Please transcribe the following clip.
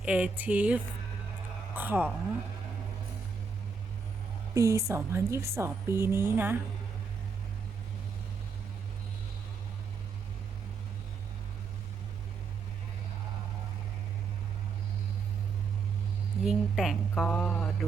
Ativ ของ ปี 2022 ปีนี้นะ ยิ่งแต่งก็ดู